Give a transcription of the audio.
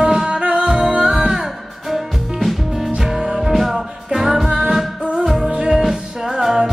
101 작고 까만 우주 속.